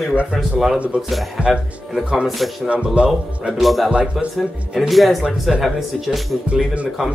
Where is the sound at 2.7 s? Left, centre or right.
Right.